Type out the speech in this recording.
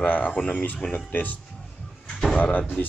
Ako na mismo nag-test para at least.